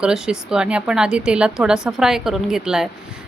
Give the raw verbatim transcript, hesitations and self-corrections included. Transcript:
शिजतो आणि आपण आधी तेलात थोडासा फ्राय करून घेतला आहे.